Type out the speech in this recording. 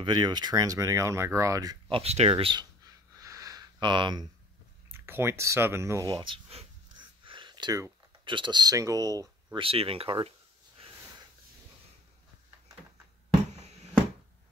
The video is transmitting out in my garage upstairs, 0.7 milliwatts to just a single receiving card.